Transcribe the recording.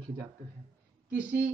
जाते हैं। किसी।